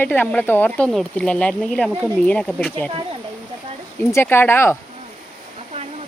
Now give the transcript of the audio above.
നമ്മൾ തോർത്തൊന്നും എടുത്തില്ല, അല്ലായിരുന്നെങ്കിൽ നമുക്ക് മീനൊക്കെ പിടിക്കാമായിരുന്നു. ഇഞ്ചക്കാടോ?